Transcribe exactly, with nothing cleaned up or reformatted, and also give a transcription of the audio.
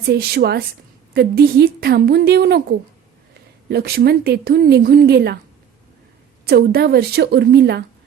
श्वास कधीही थांबून देऊ नको. लक्ष्मण तेथून निघून गेला. चौदा वर्ष उर्मिला.